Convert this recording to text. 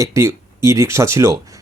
একটি ই-রিক্সা ছিল।